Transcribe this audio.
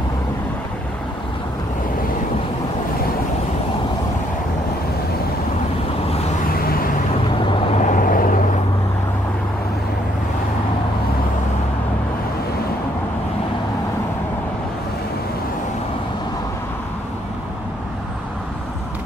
(no speech)